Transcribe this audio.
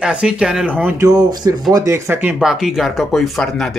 ऐसे चैनल हों जो सिर्फ वो देख सकें, बाकी घर का कोई फ़र्द ना।